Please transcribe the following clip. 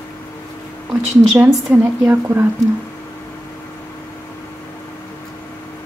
Очень женственно и аккуратно.